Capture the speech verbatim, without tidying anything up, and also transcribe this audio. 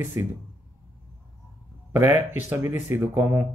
Pré-estabelecido como.